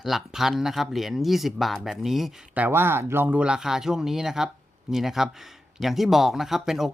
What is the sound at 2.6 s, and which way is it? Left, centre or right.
Speech, right.